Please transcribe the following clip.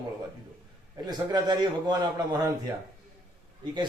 મળવા દીધો. એટલે શંકરાચાર્ય ભગવાન આપણા મહાન થયા. એ કઈ.